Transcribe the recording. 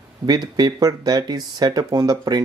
With paper that is set up on the print.